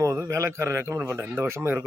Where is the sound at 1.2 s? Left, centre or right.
Right.